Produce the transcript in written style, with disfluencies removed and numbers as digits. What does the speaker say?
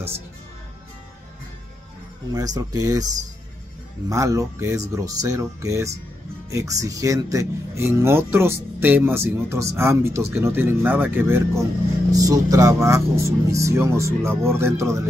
Así. Un maestro que es malo, que es grosero, que es exigente en otros temas y en otros ámbitos que no tienen nada que ver con su trabajo, su misión o su labor dentro de la